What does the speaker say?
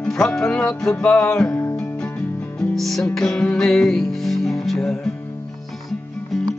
Propping up the bar, sinking a few jars.